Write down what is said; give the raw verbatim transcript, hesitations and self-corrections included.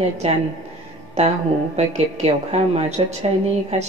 ยจัน ตาหูไปเก็บเกี่ยวข้าวมาชดใช้หนี้ค่า